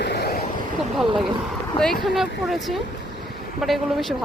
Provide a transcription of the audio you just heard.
খুব ভালো লাগে। তো এইখানে পড়েছে, বাট এগুলো বেশি।